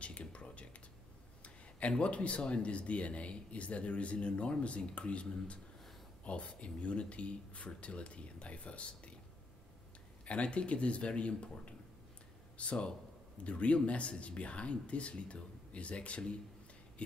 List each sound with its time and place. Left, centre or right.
0.0 s a sound: left
1.4 s speech: left
10.2 s speech: left